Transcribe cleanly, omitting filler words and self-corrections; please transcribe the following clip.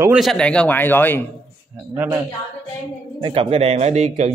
Tú nó xách đèn ra ngoài rồi. Nó cầm cái đèn lại đi.